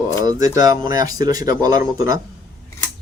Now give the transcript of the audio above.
যেটা মনে আসছিল সেটা বলার মতো না।